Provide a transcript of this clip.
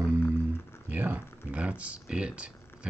Yeah, that's it.